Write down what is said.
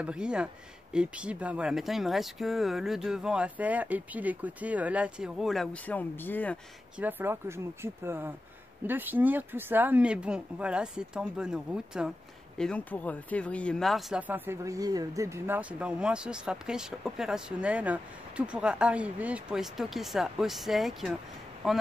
Abri. Et puis ben voilà, maintenant il me reste que le devant à faire et puis les côtés latéraux, là où c'est en biais, qu'il va falloir que je m'occupe de finir tout ça. Mais bon, voilà, c'est en bonne route. Et donc pour février-mars, la fin février, début mars, et ben au moins ce sera prêt, je serai opérationnel, tout pourra arriver, je pourrai stocker ça au sec. En